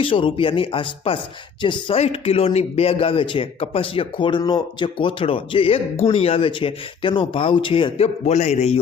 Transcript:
રૂપિયાની આસપાસ જે 60 કિલોની બેગ આવે છે, કપાસિયા ખોળનો જે કોથળો જે એક ગુણી આવે છે તેનો ભાવ છે તે બોલાઈ રહ્યો.